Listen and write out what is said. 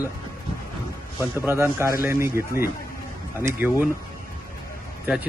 पंतप्रधान कार्यालयाने घेतली आणि घेऊन त्याची.